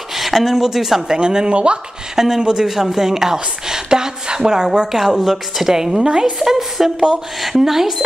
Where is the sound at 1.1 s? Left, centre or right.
Right.